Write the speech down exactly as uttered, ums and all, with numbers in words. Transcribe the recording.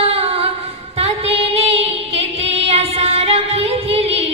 ତତେ ନେଇ କେତେ ଆଶା ରଖିଥିଲି।